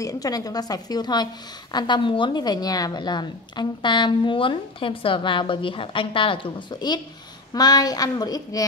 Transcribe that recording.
Diễn cho nên chúng ta xài few thôi. Anh ta muốn đi về nhà, vậy là anh ta muốn thêm sờ vào bởi vì anh ta là chủ số ít. Mai ăn một ít gà.